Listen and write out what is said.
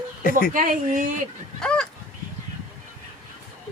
กูบอกแก้อีก